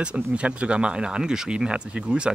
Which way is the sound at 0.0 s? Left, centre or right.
Right.